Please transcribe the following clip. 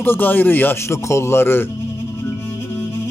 Gayrı yaşlı kolları.